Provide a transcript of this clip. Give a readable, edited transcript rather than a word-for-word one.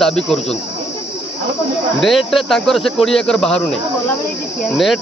ଦାବି କରୁଛନ୍ତି। ନେଟ୍ରେ ତାଙ୍କର ସେ 20 ଏକର ବାହାରୁନି। ନେଟ୍।